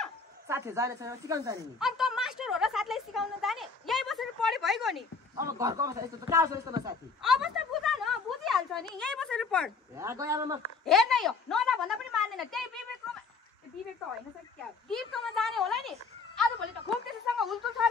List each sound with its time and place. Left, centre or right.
0.0 s a man's voice: centre
14.9 s a child's voice: centre